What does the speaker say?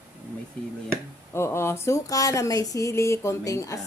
May sili yan. Oo, suka na may sili, konting Paminta.